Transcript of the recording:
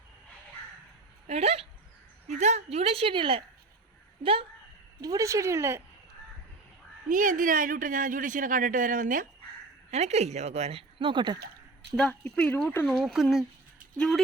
എടാ ഇതാ ജൂഡീശ്ശേരിയുള്ളേ, ഇതാ ജൂഡീശ്ശേരിയുള്ളേ. നീ എന്തിനാ അതിലോട്ട് ഞാൻ ജൂഡീശ്ശേരിനെ കണ്ടിട്ട് വരാൻ വന്നേ? എനക്കില്ല ഭഗവാനെ, നോക്കട്ടെ. ഇതാ ഇപ്പം ഇതിലോട്ട് നോക്കുന്നു. ജൂഡി.